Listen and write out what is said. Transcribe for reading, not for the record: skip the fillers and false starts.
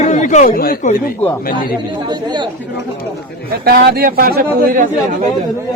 টাকা দিয়ে পাশে।